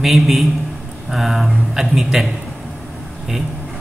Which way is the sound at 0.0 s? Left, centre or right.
Centre.